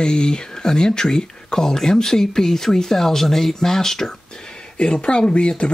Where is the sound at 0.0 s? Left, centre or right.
Centre.